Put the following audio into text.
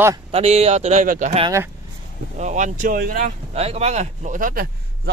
Rồi, ta đi từ đây về cửa hàng này. Ăn chơi cái đã. Đấy các bác này, nội thất này.